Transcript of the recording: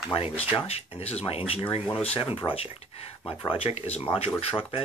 My name is Josh, and this is my Engineering 107 project. My project is a modular truck bed.